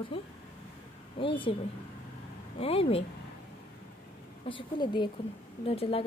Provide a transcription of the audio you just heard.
এই যে মেয়ে, এই মেয়ে, আচ্ছা খুলে দিয়ে এখন দরজা লাগা।